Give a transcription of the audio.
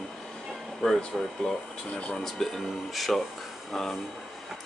Road's very blocked and everyone's a bit in shock.